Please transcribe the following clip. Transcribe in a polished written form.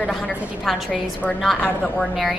150 pound trays were not out of the ordinary.